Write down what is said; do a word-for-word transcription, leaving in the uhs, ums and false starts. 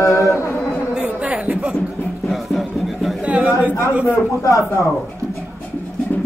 Ana m ekwu tata.